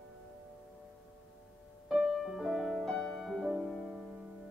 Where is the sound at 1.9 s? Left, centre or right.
Centre.